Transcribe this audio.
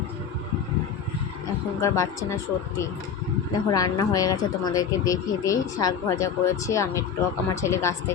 এখনকার বাচ্চা না সত্যি। দেখো রান্না হয়ে গেছে, তোমাদেরকে দেখিয়ে দিই। শাক ভাজা করেছি, আমের টক আমার ছেলে গাছ থেকে।